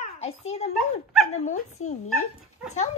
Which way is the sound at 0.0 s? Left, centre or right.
Left.